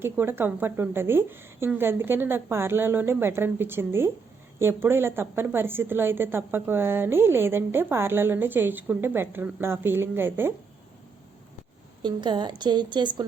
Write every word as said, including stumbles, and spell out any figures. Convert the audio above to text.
కూడా కంఫర్ట్ ఉంటుంది. ఇంకందుకని నాకు పార్లర్లోనే బెటర్ అనిపించింది. ఎప్పుడూ ఇలా తప్పని పరిస్థితిలో అయితే తప్ప కానీ, లేదంటే పార్లర్లోనే చేయించుకుంటే బెటర్ నా ఫీలింగ్ అయితే. ఇంకా చేయించేసుకున్న.